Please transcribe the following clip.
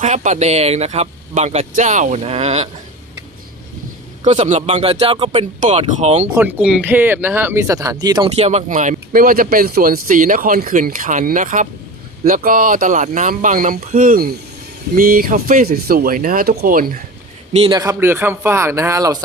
พระประแดงนะครับ บางกระเจ้านะฮะ ก็สำหรับบางกระเจ้าก็เป็นปอดของคนกรุงเทพนะฮะ มีสถานที่ท่องเที่ยวมากมาย ไม่ว่าจะเป็นสวนศรีนครเขื่อนขันธ์นะครับ แล้วก็ตลาดน้ำบางน้ำผึ้ง มีคาเฟ่สวยๆนะฮะทุกคน นี่นะครับเรือข้ามฟากนะฮะเรา